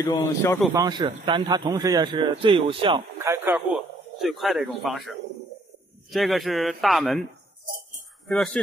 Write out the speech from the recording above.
一种销售方式，但它同时也是最有效、开客户最快的一种方式。这个是大门，这个市。